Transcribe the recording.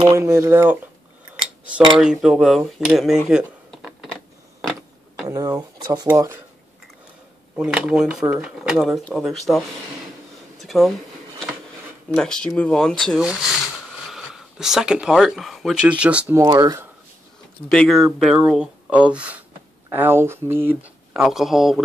Gloin made it out. Sorry, Bilbo, you didn't make it. I know, tough luck. We'll need Gloin for another other stuff to come. Next, you move on to the second part, which is just more bigger barrel of mead, alcohol.